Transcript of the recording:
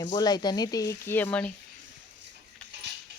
બોલાય તો નીતિ ઈ કીએ મણી.